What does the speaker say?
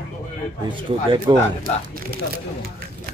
Biskut jagung.